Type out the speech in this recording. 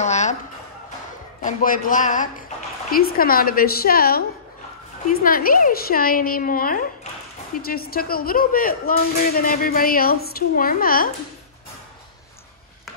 Lap. And boy Black, he's come out of his shell. He's not near as shy anymore. He just took a little bit longer than everybody else to warm up.